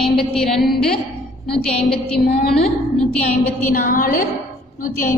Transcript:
52, 153, 154, 100.